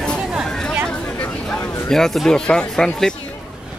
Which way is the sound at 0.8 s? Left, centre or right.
Centre.